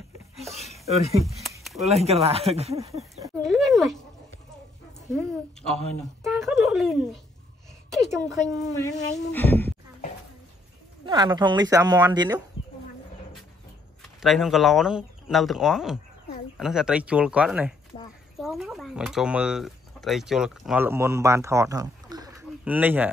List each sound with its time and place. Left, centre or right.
0.9 s speech: centre
1.2 s a sound: centre
1.9 s speech: centre
3.4 s speech: centre
5.7 s speech: centre
11.1 s speech: centre
14.0 s speech: centre